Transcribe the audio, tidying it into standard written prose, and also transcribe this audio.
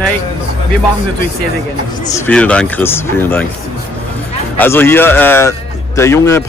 Hey, wir machen es natürlich sehr, sehr gerne. Vielen Dank, Chris. Vielen Dank. Also hier der junge